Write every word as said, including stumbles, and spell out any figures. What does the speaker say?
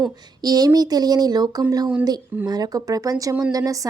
ఏమీ తెలియని లోకంలో ఉంది. మరొక ప్రపంచముందన్న.